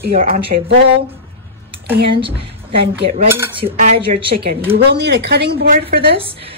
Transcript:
Your entree bowl, and then get ready to add your chicken. You will need a cutting board for this.